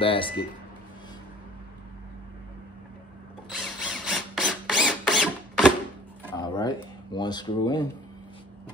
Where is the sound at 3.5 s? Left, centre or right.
Centre.